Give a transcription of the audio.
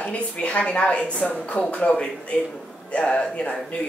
He needs to be hanging out in some cool club in you know, New